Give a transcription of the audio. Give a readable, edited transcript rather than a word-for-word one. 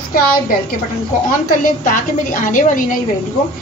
Subscribe, bell के button को on कर लें ताकि मेरी आने वाली नई वीडियो।